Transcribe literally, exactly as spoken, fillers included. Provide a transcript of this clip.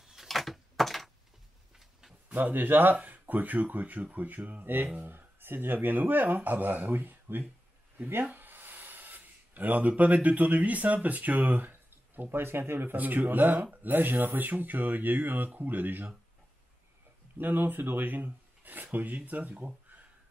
Bah déjà. Quoique, quoique, quoique. Et euh... c'est déjà bien ouvert, hein. Ah bah oui, oui. C'est bien. Alors ne pas mettre de tournevis, hein, parce que. Pour pas esquinter le fameux parce que là, là j'ai l'impression qu'il y a eu un coup là déjà. Non, non, c'est d'origine. C'est d'origine ça, tu crois?